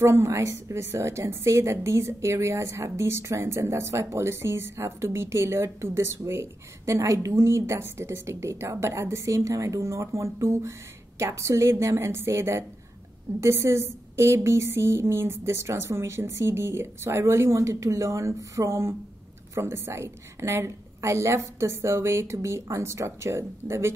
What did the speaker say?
From my research and say that these areas have these trends and that's why policies have to be tailored to this way, then I do need that statistic data. But at the same time, I do not want to capsulate them and say that this is ABC means this transformation, CD. So I really wanted to learn from the site. And I left the survey to be unstructured, which